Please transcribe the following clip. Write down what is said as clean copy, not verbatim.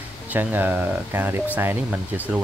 អញ្ចឹងការរៀបខ្សែនេះមិនជាស្រួល។